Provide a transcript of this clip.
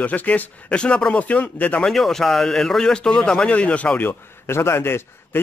Es que es una promoción de tamaño, o sea, el rollo es todo tamaño dinosaurio. Exactamente, es. Te